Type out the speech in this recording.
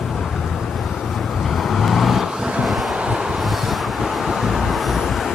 (no speech)